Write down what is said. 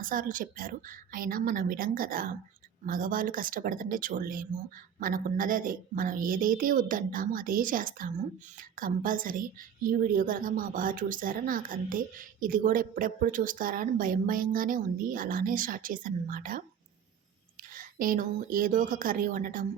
సార్లు చెప్పారు. అయినా మనం వినం కదా. మగవాళ్ళు కష్టపడుతుంటే చూడలేము. మనకున్నది అదే. మనం ఏదైతే వద్దంటామో అదే చేస్తాము కంపల్సరీ. ఈ వీడియో కనుక మా వారు చూసారా నాకంతే. ఇది కూడా ఎప్పుడెప్పుడు చూస్తారా అని భయం భయంగానే ఉంది. అలానే స్టార్ట్ చేశాను అనమాట. నేను ఏదో ఒక కర్రీ వండటం.